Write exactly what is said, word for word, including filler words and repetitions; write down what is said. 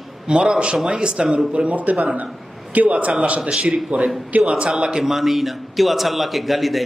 মরার সময় ইসলামের উপরে মরতে পারে না। কেউ আছে আল্লাহর সাথে শিরিক করে, কেউ আছে আল্লাহকে মানেই না, কেউ আছে আল্লাহকে গালি দেয়।